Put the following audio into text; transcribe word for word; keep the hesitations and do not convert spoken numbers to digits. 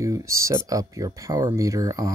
To set up your power meter on.